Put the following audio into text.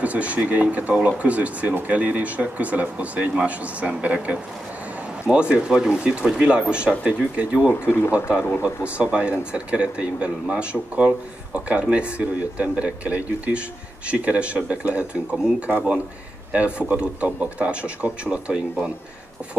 Közösségeinket, ahol a közös célok elérése közelebb hozza egymáshoz az embereket. Ma azért vagyunk itt, hogy világossá tegyük, egy jól körülhatárolható szabályrendszer keretein belül másokkal, akár messziről jött emberekkel együtt is, sikeresebbek lehetünk a munkában, elfogadottabbak társas kapcsolatainkban, a